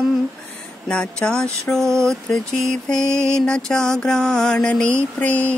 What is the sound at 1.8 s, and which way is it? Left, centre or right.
Mantra, right.